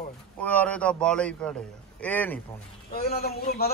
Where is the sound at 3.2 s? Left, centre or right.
Left.